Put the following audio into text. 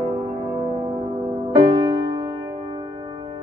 (no speech)